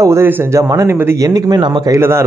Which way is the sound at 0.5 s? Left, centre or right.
Right.